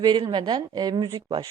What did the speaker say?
Verilmeden müzik başlıyor.